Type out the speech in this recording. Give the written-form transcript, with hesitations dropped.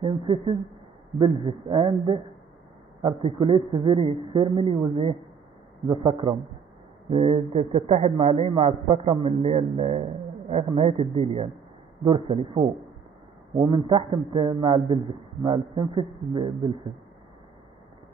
Symphysis pelvis and articulates very firmly with إيه؟ The sacrum. تتحد مع الايه؟ مع ال sacrum اللي هي آخر نهاية الديل يعني، dorsally فوق، ومن تحت مع ال pelvis، مع ال symphysis pelvis.